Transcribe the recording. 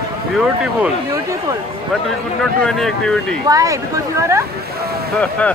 Beautiful. Beautiful. But we could not do any activity. Why? Because you are a?